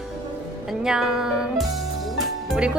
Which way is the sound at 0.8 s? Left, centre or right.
Centre.